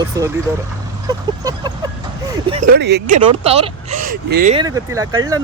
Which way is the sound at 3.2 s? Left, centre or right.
Centre.